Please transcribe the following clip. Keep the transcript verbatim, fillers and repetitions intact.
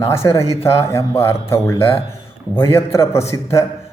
ನಾಶರಹಿತ ಎಂಬ ಅರ್ಥವುಳ್ಳ ಉಭಯತ್ರ ಪ್ರಸಿದ್ಧ.